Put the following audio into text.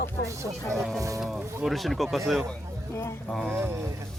어르신이 꺾었어요? 네. 아.